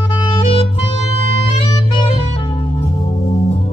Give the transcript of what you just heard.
(no speech)